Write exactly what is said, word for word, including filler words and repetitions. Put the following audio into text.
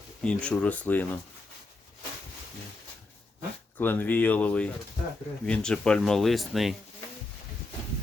Іншу рослину. Клен віяловий, він же пальмолисний.